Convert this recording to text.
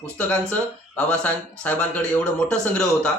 पुस्तकांचं बाबासाहेबांकडे एवढं मोठा संग्रह होता.